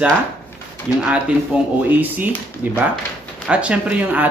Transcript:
Yung atin pong OAC, di ba? At syempre yung